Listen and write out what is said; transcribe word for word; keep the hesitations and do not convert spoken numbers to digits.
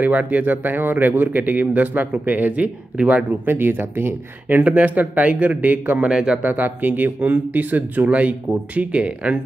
Reward दिया जाता है और रेगुलर कैटेगरी में दस लाख रुपए as a reward रूप में दिए जाते हैं। International tiger day कब मनाया जाता था? आप कहेंगे उनतीस जुलाई को, ठीक है।